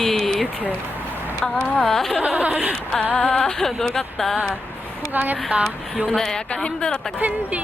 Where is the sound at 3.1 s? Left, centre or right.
Centre.